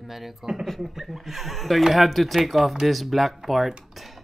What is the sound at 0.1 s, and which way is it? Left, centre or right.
Speech, centre.